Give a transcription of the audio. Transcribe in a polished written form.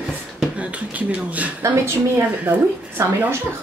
Un truc qui mélange. Non mais tu mets avec... Bah oui, c'est un mélangeur.